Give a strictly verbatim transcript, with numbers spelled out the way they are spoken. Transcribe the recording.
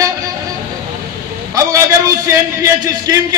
अब अगर उस N P H scheme के।